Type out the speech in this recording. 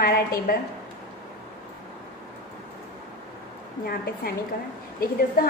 हमारा टेबल, यहाँ पे सेमीकोलन। देखिए दोस्तों।